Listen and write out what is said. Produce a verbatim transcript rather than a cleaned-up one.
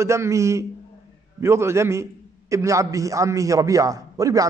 دمه بوضع دم ابن عبه عمه ربيعة. وربيعة.